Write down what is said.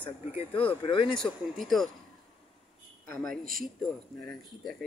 Salpiqué todo, pero ven esos puntitos amarillitos, naranjitas que